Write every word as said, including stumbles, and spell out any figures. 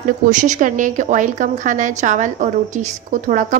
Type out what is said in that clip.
आपने कोशिश करनी है कि ऑयल कम खाना है, चावल और रोटी को थोड़ा कम।